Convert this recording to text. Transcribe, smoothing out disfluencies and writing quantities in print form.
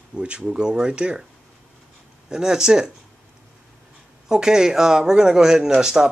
which will go right there. And that's it. Okay, we're going to go ahead and stop.